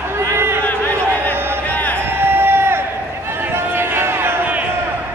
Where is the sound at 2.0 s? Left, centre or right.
Right.